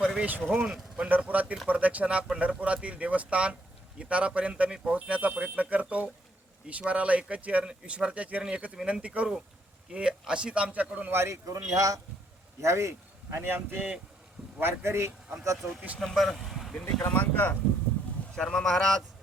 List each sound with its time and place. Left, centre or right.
0.2 s speech: right
11.1 s speech: right
11.4 s speech: right
12.6 s speech: right
13.7 s speech: centre
14.6 s speech: right
16.0 s speech: centre
17.0 s speech: left
18.3 s speech: centre